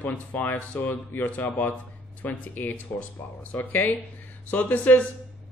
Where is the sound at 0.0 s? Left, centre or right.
Left.